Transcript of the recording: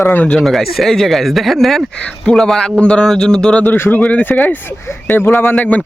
ধরানোর জন্য গাইস। এই যে গাইস দেখেন দেখেন, পোলাপান আগুন ধরানোর জন্য দৌড়াদৌড়ি শুরু করে দিছে গাইস। এই পোলাপান দেখবেন।